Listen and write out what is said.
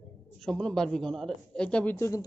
সম্পূর্ণ Barbie gown. আর এটার ভিতরে কিন্তু।